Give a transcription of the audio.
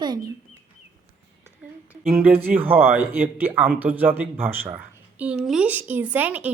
ইংরেজি হয় একটি আন্তর্জাতিক ভাষা। English is an